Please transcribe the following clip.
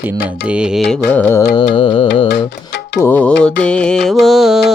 దేవా, ఓ దేవా.